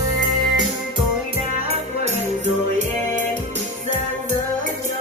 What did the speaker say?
Tôi đã quên rồi em, dang dở.